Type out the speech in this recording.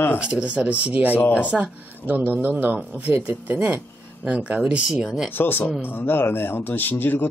よくしてくださる知り合いがさ、どんどんどんどん増えてってね、なんか嬉しいよね。そうそう。だからね、本当に信じるこ